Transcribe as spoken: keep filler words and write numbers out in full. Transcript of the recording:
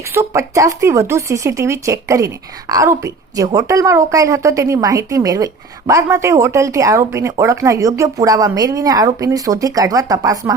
એકસો પચાસથી વધુ સીસીટીવી ચેક કરીને આરોપી જે હોટલમાં રોકાયેલ હતો તેની માહિતી મેળવેલ. બાદમાં તે હોટલથી આરોપીની ઓળખના યોગ્ય પુરાવા મેળવીને આરોપીને શોધી કાઢવા તપાસમાં.